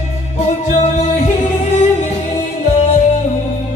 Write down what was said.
온종일 힘이 나요.